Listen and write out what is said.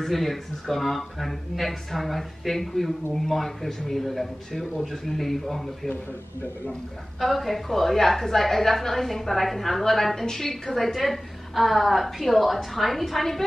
Resilience has gone up, and next time I think we might go to Miele level 2 or just leave on the peel for a little bit longer. Okay, cool. Yeah, because I definitely think that I can handle it. I'm intrigued because I did peel a tiny, tiny bit.